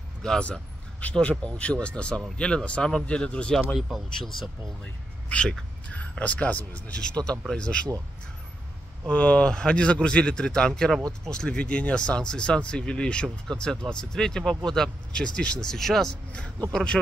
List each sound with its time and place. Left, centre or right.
0.2 s speech: centre
3.7 s speech: centre
5.3 s speech: centre
9.1 s a man's voice: left